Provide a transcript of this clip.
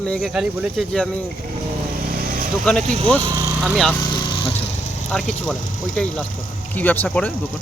মেয়েকে খালি বলেছে যে আমি দোকানে তুই বস, আমি আসছি। আচ্ছা। আর কিছু বলেনি, ওইটাই লাস্ট কথা। কি ব্যবসা করে দোকান?